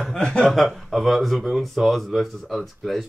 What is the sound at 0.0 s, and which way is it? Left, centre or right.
Chuckle, centre.